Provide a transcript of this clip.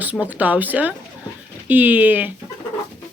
Смоктався. І.